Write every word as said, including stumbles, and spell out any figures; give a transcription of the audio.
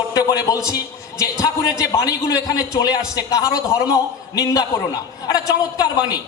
ছোট্ট করে বলছি যে ঠাকুরের যে বাণীগুলো এখানে চলে আসছে, কাহারও ধর্ম নিন্দা করো না, একটা চমৎকার বাণী।